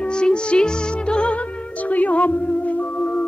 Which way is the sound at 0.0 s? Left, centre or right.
Left.